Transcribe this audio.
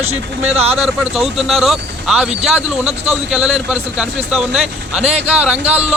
Scholarship మీద ఆధారపడి చదువుతున్నారో ఆ విద్యార్థులు ఉన్నత చదువుకి వెళ్ళలేని పరిస్థితులు కనిపిస్తూ ఉన్నాయి. అనేక రంగాల్లో.